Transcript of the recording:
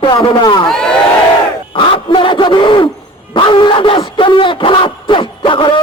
হবে না। আপনারা যদি বাংলাদেশকে নিয়ে খেলার চেষ্টা করেন।